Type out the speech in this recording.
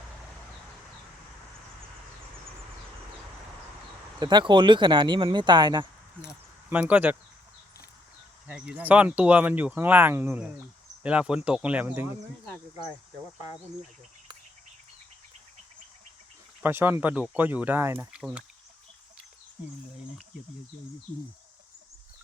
แต่ถ้าโคลนลึกขนาดนี้มันไม่ตายนะ มันก็จะ แหกอยู่ได้ ซ่อนตัวมันอยู่ข้างล่างนู่นแหละเวลาฝนตกนั่นแหละมันถึง ไม่น่าจะตายแต่ว่าปลาพวกนี้อาจจะ ปลาช่อนปลาดุกก็อยู่ได้นะพวกนี้ นี่เลยนะเจ็บเยอะเยอะเยอะนี่